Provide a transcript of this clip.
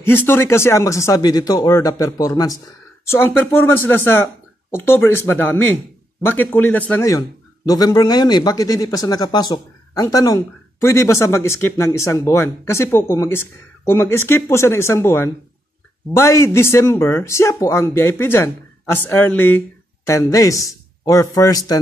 History kasi ang magsasabi dito or the performance. So ang performance nila sa October is madami. Bakit kulilat sila ngayon? November ngayon eh, bakit hindi pa sila nakapasok? Ang tanong, pwede ba sa mag-skip ng isang buwan? Kasi po kung mag-skip po siya ng isang buwan, by December, siya po ang VIP dyan as early 10 days or first 10.